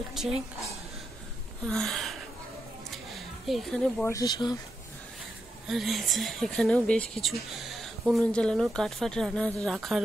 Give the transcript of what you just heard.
Tank. আর এখানে বসে সব। আর এখানেও বেশ কিছু উনুন জ্বালানোর কাঠফাট রাখা।